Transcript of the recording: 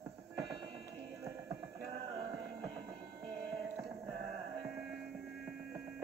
I can feel it coming in the air tonight.